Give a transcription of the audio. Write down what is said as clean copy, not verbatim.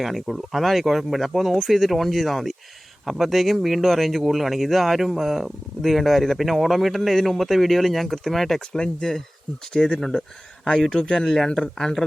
കാണിക്കുള്ളൂ. അതാണ് ഈ കുഴപ്പം വരുന്നത്. അപ്പോൾ ഒന്ന് ഓഫ് ചെയ്തിട്ട് ഓൺ ചെയ്താൽ മതി. അപ്പോഴത്തേക്കും വീണ്ടും ആ റേഞ്ച് കൂടുതൽ കാണിക്കും. ഇത് ആരും ഇത് ചെയ്യേണ്ട കാര്യമില്ല. പിന്നെ ഓഡോമീറ്ററിന്റെ ഇതിന് മുമ്പത്തെ വീഡിയോയിൽ ഞാൻ കൃത്യമായിട്ട് എക്സ്പ്ലെയിൻ ചെയ്തിട്ടുണ്ട്. ആ യൂട്യൂബ് ചാനലിൽ അണ്ടർ.